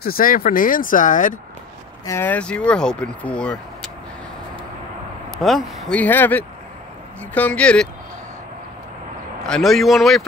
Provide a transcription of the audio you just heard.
The same from the inside as you were hoping for. Well, we have it. You come get it. I know you want to wait for